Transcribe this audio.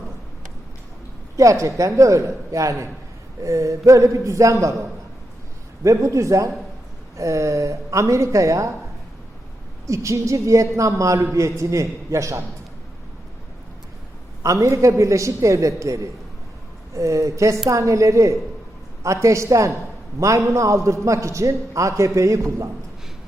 Gerçekten de öyle. Yani böyle bir düzen var orada. Ve bu düzen Amerika'ya ikinci Vietnam mağlubiyetini yaşattı. Amerika Birleşik Devletleri kestaneleri ateşten maymunu aldırtmak için AKP'yi kullandı.